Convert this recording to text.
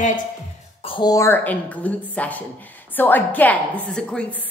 Core and glute session. So again, this is a great